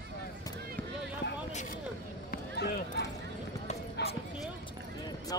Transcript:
Yeah, you have one or two? Two. Two? No.